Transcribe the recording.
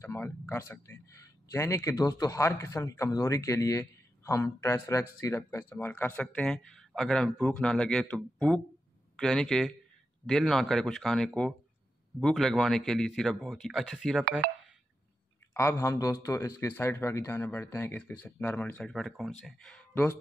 इस्तेमाल कर सकते हैं। यानी कि दोस्तों हर किस्म की कमज़ोरी के लिए हम ट्राइसरेक्स सिरप का इस्तेमाल कर सकते हैं। अगर हमें भूख ना लगे तो भूख यानी कि दिल ना करे कुछ खाने को, भूख लगवाने के लिए सिरप बहुत ही अच्छा सिरप है। अब हम दोस्तों इसके साइड इफ़ेक्ट की जाने बढ़ते हैं कि इसके normally side effect कौन से हैं। दोस्तों।